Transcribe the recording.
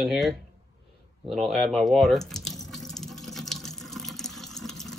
In here, and then I'll add my water.